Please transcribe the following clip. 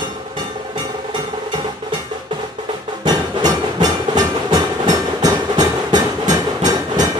(no speech)